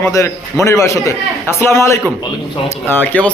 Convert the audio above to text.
আমাদের মনির ভাইয়ের সাথে। আসসালামু আলাইকুম। কি অবস্থা?